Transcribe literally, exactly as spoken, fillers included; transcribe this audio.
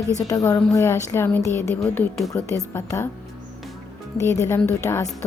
কিছুটা গরম হয়ে আসলে আমি দিয়ে দেব দুই টুকরো তেজপাতা, দিয়ে দিলাম দুইটা আস্ত।